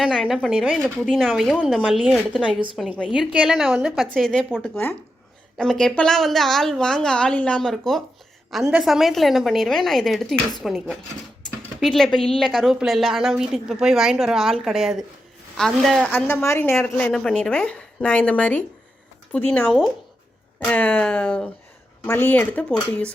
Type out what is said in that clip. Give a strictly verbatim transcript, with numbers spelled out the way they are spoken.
நான் என்ன பண்ணிடுவேன், இந்த புதினாவையும் இந்த மல்லியும் எடுத்து நான் யூஸ் பண்ணிக்குவேன். இயற்கையில் நான் வந்து பச்சை இதே போட்டுக்குவேன். நமக்கு எப்போல்லாம் வந்து ஆள் வாங்க ஆள் இல்லாமல் இருக்கோ அந்த சமயத்தில் என்ன பண்ணிடுவேன், நான் இதை எடுத்து யூஸ் பண்ணிக்குவேன். வீட்டில் இப்போ இல்லை கருவேப்பிலை இல்லை, ஆனால் வீட்டுக்கு இப்போ போய் வாங்கிட்டு வர ஆள் கிடையாது. அந்த அந்த மாதிரி நேரத்தில் என்ன பண்ணிடுவேன், நான் இந்த மாதிரி புதினாவும் மல்லியும் எடுத்து போட்டு யூஸ்.